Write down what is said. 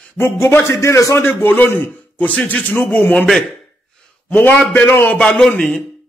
Gbogbo bó ṣe délé Sunday Igboho lónìí, kò sí tí Tinubu mọ̀ ń bẹ̀. Mo wá bẹ lọ́wọ́n ọba lónìí.